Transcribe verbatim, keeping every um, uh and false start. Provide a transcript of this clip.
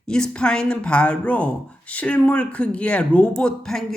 이 spine은 바로 실물 크기의 로봇 펭귄.